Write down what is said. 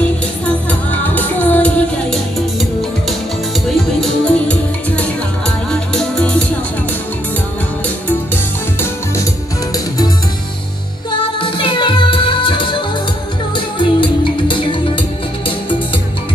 Sao pháo rơi đầy đường, quê quê tôi trai gái vui trong lòng. Gặp chúc mừng đôi tình nhân.